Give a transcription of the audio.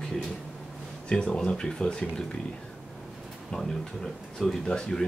Okay, since the owner prefers him to be not neutered, right? So he does urine.